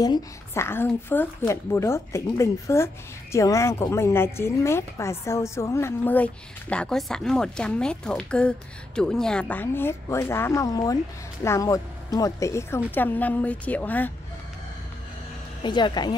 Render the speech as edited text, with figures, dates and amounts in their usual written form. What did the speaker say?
Xã Hưng Phước, huyện Bù Đốp, tỉnh Bình Phước. Chiều ngang của mình là 9 m và sâu xuống 50, đã có sẵn 100 m thổ cư. Chủ nhà bán hết với giá mong muốn là 1 tỷ 050 triệu ha. Bây giờ cả nhà.